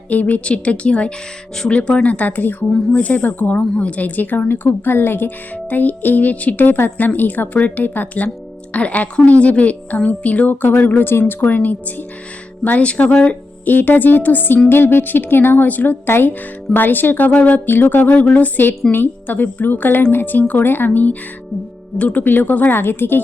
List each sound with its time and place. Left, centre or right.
0.1 s a woman's voice: left
13.2 s a woman's voice: left
17.7 s a woman's voice: left
22.8 s speech: left